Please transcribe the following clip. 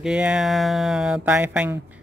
Cái tay phanh.